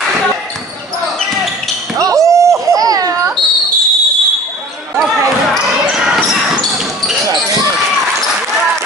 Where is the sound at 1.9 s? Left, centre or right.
Right.